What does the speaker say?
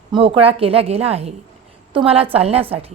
मोकळा केला गेला आहे तुम्हाला चालण्यासाठी.